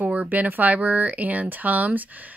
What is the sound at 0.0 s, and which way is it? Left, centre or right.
Speech, right.